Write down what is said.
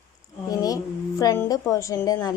ഇനി ഫ്രണ്ട് പോർഷന്റെ നല്ല